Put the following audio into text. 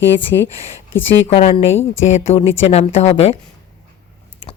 খেয়েছি, কিছুই করার নেই, যেহেতু নিচে নামতে হবে।